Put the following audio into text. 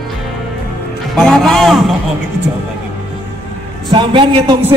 Berapa? Iki jawabannya. Sampean ngitung.